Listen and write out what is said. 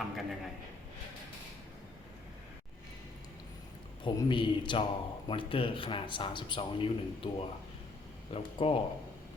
ำกันยังไง ผมมีจอมอนิเตอร์ขนาด 32 นิ้ว 1 ตัว แล้วก็